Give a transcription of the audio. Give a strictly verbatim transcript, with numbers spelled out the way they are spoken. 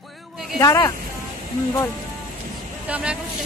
দাঁড়া, হুম বল। তো আমরা এখন।